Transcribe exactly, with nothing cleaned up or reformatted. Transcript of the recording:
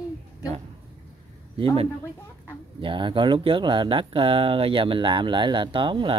Chú. Dạ. Với mình đâu có giác đâu. Dạ, còn lúc trước là đất uh, bây giờ mình làm lại là tốn là.